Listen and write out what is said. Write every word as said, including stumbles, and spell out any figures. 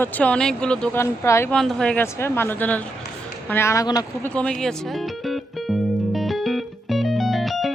হচ্ছে অনেকগুলো দোকান প্রায় বন্ধ হয়ে গেছে, মানুষজনের মানে আনাগোনা খুবই কমে গিয়েছে।